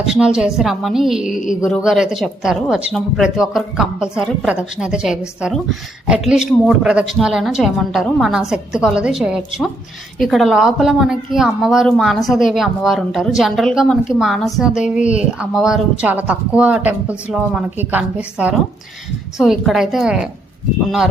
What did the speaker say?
ప్రదక్షిణాలు చేసి రమ్మని ఈ గురువు గారు అయితే చెప్తారు. వచ్చినప్పుడు ప్రతి ఒక్కరికి కంపల్సరీ ప్రదక్షిణ అయితే చేపిస్తారు. అట్లీస్ట్ 3 ప్రదక్షిణాలైనా చేయమంటారు. మన శక్తి కొలది చేయొచ్చు. ఇక్కడ లోపల మనకి అమ్మవారు మానసాదేవి అమ్మవారు ఉంటారు. జనరల్గా మనకి మానసాదేవి అమ్మవారు చాలా తక్కువ టెంపుల్స్లో మనకి కనిపిస్తారు. సో ఇక్కడైతే ఉన్నారు.